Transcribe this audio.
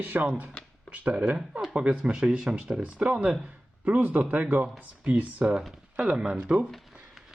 64, no powiedzmy 64 strony, plus do tego spis elementów.